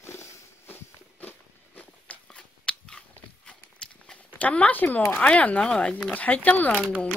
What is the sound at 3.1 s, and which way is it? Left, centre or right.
Walk, centre.